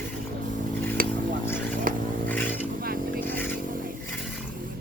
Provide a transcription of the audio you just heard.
เมื่อวานก็ไม่ค่อยดีเท่าไหร่